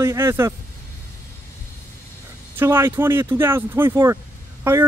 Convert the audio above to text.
As of July 20th, 2024, I